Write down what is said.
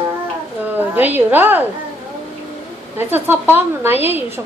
Nhớ giữ đó. Nãy cho bom nãy nhớ giữ.